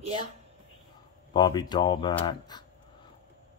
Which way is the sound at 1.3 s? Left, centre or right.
Centre.